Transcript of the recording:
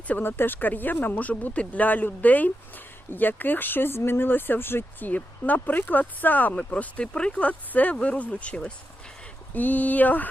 Вона теж кар'єрна, може бути для людей, яких щось змінилося в житті. Наприклад, самий простий приклад – це ви розлучились. І